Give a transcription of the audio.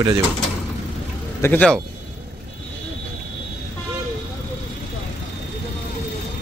যাবো, দেখে যাও।